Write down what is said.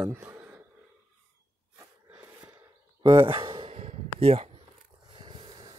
But yeah.